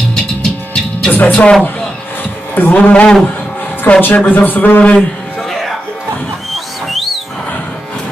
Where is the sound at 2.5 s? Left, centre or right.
Left.